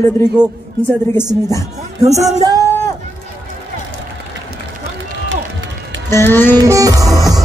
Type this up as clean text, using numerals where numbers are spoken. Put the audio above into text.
들려드리고 인사드리겠습니다. 감사합니다.